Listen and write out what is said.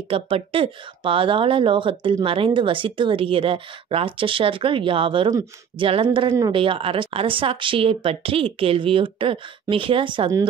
க்கப்பட்டு பாதாள லோகத்தில் மறைந்து வசித்து வருகிற இராட்சசர்கள் யாவரும் ஜலந்தரனுடைய அரசாட்சியைப் பற்றி கேள்வியுற்று மிக.